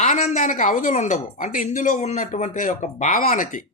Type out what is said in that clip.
ఆనందానికి అవధులు ఉండవు. అంటే ఇందులో ఉన్నటువంటి యొక్క భావానికి.